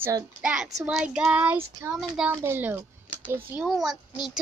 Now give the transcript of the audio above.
So that's why, guys, comment down below if you want me to.